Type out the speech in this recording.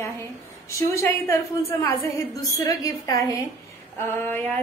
आहे. शिवशाही तर्फूंचं माझं हे दुसरं गिफ्ट आहे. या.